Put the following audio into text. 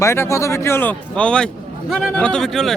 ভাইটা কত বিক্রি হলো বাবু ভাই? কত বিক্রি হলো?